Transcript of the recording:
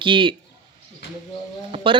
की परत.